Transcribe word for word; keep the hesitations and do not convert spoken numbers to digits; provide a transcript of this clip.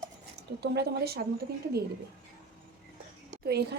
তো তোমরা তোমাদের স্বাদ মতো কিন্তু দিয়ে দেবে। তো এখানে।